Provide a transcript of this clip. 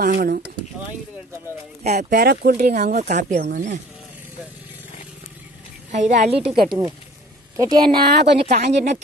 வாங்கணும். பெற கூல்ட்ரிங்க் வாங்குவோம், காப்பி வாங்கணும். இதை அள்ளிட்டு கட்டுங்க. கட்டியன்னா கொஞ்சம் காஞ்சின்னா.